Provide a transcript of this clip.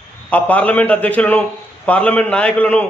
ఆ parliament అధ్యక్షులను, parliament నాయకులను.